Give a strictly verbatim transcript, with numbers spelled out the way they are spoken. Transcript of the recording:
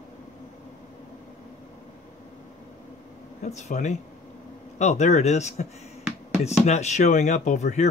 That's funny. Oh, there it is. It's not showing up over here.